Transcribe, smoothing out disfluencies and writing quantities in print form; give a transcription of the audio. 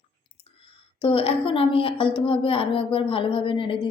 তো এখন আমি আলতোভাবে আরও একবার ভালোভাবে নেড়ে দিচ্ছি।